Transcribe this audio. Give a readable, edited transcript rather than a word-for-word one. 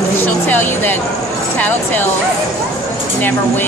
She'll tell you that tattletales never win.